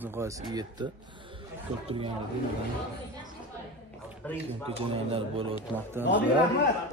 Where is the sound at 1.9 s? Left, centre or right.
Centre.